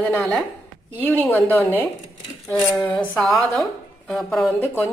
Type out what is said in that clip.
அதனால் ஈவினிங் வந்தோடனே சாதம், அப்புறம் வந்து கொஞ்சம்.